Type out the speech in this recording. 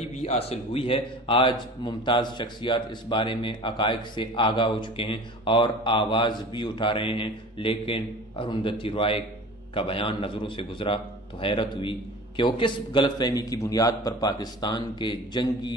भी हासिल हुई है। आज मुमताज़ शख्सियात इस बारे में हक़ाइक़ से आगाह हो चुके हैं और आवाज़ भी उठा रहे हैं, लेकिन अरुंधति रॉय का बयान नज़रों से गुजरा तो हैरत हुई कि वो किस गलतफहमी की बुनियाद पर पाकिस्तान के जंगी।